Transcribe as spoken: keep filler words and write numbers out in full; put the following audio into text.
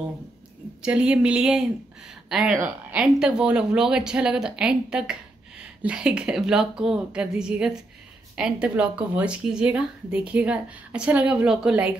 चलिए मिलिए एंड तक। वो व्लॉग अच्छा लगा तो एंड तक लाइक व्लॉग को कर दीजिएगा, एंड तक व्लॉग को वॉच कीजिएगा, देखिएगा। अच्छा लगा व्लॉग को लाइक।